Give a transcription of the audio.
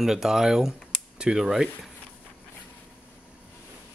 The dial to the right.